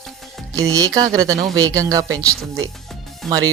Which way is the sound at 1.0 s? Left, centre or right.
Centre.